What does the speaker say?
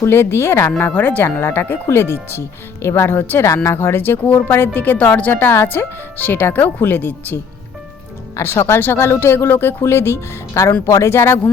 খুলে দিয়ে রান্নাঘরের জানালাটাকে খুলে দিচ্ছি। এবার হচ্ছে রান্নাঘরে যে কুয়োর পাড়ের দিকে দরজাটা আছে সেটাকেও খুলে দিচ্ছি। আর সকাল সকাল উঠে এগুলোকে খুলে দিই, কারণ পরে যারা ঘুম